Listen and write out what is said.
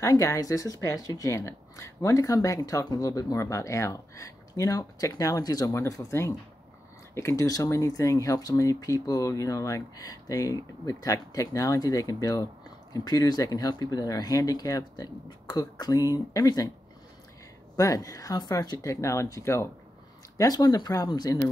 Hi guys, this is Pastor Janet. I wanted to come back and talk a little bit more about Al. You know, technology is a wonderful thing. It can do so many things, help so many people, you know, like with technology, they can build computers that can help people that are handicapped, that cook, clean, everything. But how far should technology go? That's one of the problems in the